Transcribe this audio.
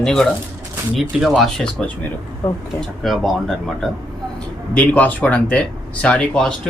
అన్నీ కూడా నీట్గా వాష్ చేసుకోవచ్చు మీరు. చక్కగా బాగుంటుంది అనమాట. దీని కాస్ట్ కూడా అంతే. శారీ కాస్ట్.